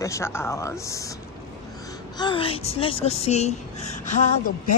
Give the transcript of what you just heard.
Special hours. All right, let's go see how the